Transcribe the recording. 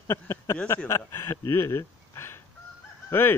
Jesi li ga? Je. Ej!